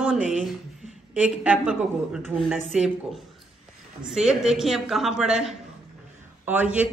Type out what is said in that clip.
उन्होंने एक एप्पल को ढूंढना है, सेब को। सेब देखिए अब कहाँ पड़ा है, और ये।